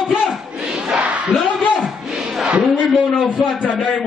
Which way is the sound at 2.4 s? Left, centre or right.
Right.